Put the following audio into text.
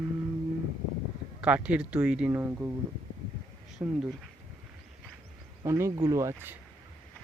কাঠের তৈরি নৌকোগুলো সুন্দর, অনেকগুলো আছে।